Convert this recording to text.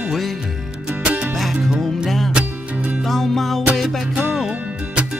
Way back home now. Found my way back home.